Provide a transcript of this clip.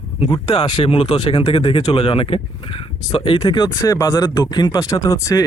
ঘুরতে আসে মূলত, সেখান থেকে দেখে চলে যায় অনেকে। সো এই থেকে হচ্ছে বাজারের দক্ষিণ পাশটাতে হচ্ছে।